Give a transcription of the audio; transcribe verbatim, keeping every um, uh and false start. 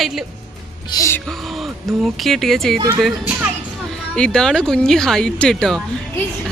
നോക്കിയിട്ടിയാ ചെയ്തത്. ഇതാണ് കുഞ്ഞ് ഹൈറ്റ് കേട്ടോ.